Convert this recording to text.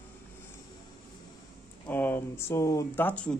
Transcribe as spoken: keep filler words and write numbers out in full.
Um, so that will